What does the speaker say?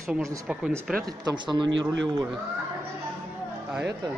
Можно спокойно спрятать, потому что оно не рулевое. А это